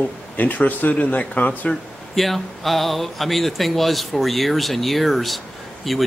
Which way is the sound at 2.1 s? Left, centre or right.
Centre.